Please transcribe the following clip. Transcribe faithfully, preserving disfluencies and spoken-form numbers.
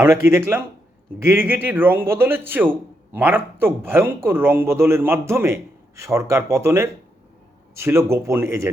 আমরা কি দেখলাম? গিরগিটির রং বদলের চেয়েও মারাত্মক ভয়ঙ্কর রং বদলের মাধ্যমে সরকার পতনের ছিল গোপন এজেন্ডা।